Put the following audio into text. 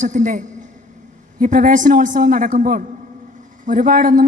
വർഷത്തിന്റെ ഈ പ്രവേശനോത്സവം നടക്കുമ്പോൾ ഒരുപാടൊന്നും.